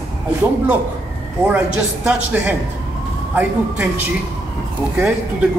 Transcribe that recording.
I don't block, or I just touch the hand. I do tenchi, okay, to the